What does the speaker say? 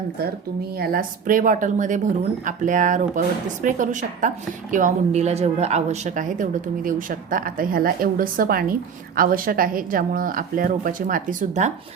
नंतर तुम्ही याला स्प्रे बॉटलमध्ये भरून आपल्या रोपावरती स्प्रे करू शकता किंवा कुंडीला जेवढं आवश्यक आहे तेवढं तुम्ही देऊ शकता. आता ह्याला एवढंसं पाणी आवश्यक आहे, ज्यामुळं आपल्या रोपाची मातीसुद्धा.